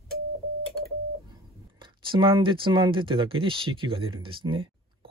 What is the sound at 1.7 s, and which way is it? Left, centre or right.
Speech, right.